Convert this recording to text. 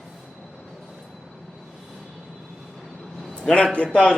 ઘણા કહેતા હોય.